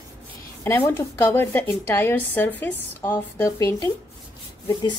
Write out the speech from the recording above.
And I want to cover the entire surface of the painting with this